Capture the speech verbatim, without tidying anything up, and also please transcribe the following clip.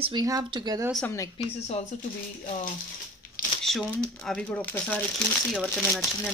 We have together some neck pieces also to be shown. అవి కూడా ఒక్కసారి చూసి ఎవరికైనా నచ్చింది.